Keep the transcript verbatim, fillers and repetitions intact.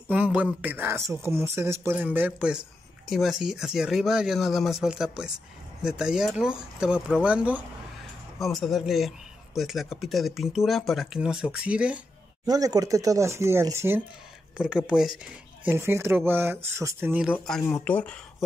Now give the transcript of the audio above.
Un buen pedazo, como ustedes pueden ver, pues iba así hacia arriba. Ya nada más falta pues detallarlo. Estaba probando. Vamos a darle pues la capita de pintura para que no se oxide. No le corté todo así al cien porque pues el filtro va sostenido al motor.